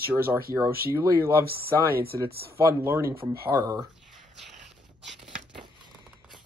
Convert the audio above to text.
Is our hero. She really loves science and it's fun learning from her.